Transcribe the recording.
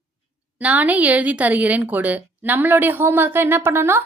நானே எழுதி தருகிறேன் கொடு. நம்மளுடைய ஹோம்ஒர்க்கை என்ன பண்ணணும்?